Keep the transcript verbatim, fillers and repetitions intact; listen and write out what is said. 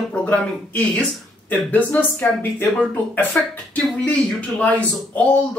Programming is a business can be able to effectively utilize all the